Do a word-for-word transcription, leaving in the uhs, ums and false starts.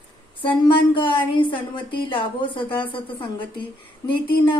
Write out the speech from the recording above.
सन्मार्ग आणि सन्मती लाभो सदा सतसंगती. नीती न.